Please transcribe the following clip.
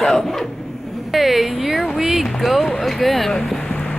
Hey, here we go again.